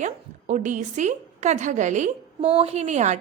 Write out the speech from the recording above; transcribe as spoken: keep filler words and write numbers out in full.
Odissi, Kathakali, Mohiniyattam.